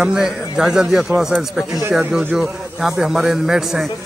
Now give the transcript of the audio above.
हमने जायजा लिया, थोड़ा सा इंस्पेक्शन किया, जो जो यहाँ पे हमारे इनमेट्स हैं।